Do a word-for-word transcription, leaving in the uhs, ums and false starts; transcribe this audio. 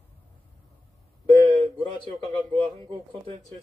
네, 문화체육관광부와 한국콘텐츠.